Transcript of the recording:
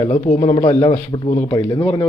അത് പോകുമ്പോൾ നമ്മുടെ എല്ലാം നഷ്ടപ്പെട്ടു പോകുന്നൊക്കെ പറയില്ല എന്ന് പറഞ്ഞ.